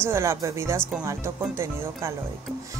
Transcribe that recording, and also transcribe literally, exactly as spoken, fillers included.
De las bebidas con alto contenido calórico.